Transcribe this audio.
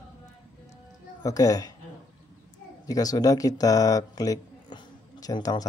Oke, jika sudah kita klik centang.